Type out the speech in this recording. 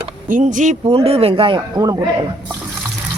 இஞ்சி பூண்டு வெங்காயம் மூணு போட்டுக்கலாம்.